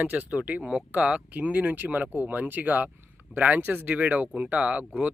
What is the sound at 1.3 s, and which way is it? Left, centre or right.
Speech, right.